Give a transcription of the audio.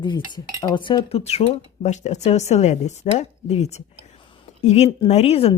Дивіться, а оце тут що? Бачите, оце оселедець, да? Дивіться. І він нарізаний.